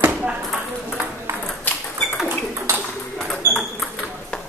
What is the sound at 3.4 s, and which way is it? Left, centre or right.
Ping, right.